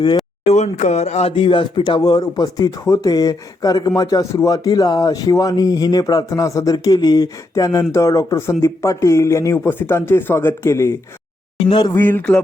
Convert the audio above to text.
रेवणकर आदी व्यासपीठावर उपस्थित होते. कार्यक्रमाच्या सुरुवातीला शिवानी हिने प्रार्थना सादर केली. त्यानंतर डॉक्टर संदीप पाटील यांनी उपस्थितांचे स्वागत केले. Inner wheel club.